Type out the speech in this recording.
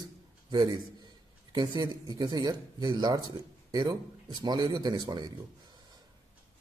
Varies. You can see here large arrow, small arrow, then small arrow.